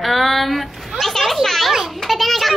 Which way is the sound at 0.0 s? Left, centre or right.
Centre.